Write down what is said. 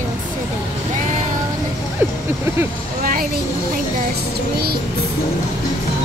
Sitting down, riding in the streets.